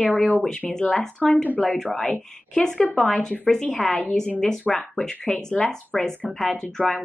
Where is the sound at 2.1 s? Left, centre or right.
Left.